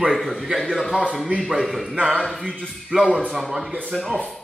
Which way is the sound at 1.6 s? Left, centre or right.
Centre.